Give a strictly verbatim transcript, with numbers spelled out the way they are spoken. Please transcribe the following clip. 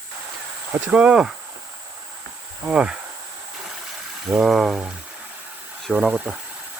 같이 가. 아, 야, 시원하겠다.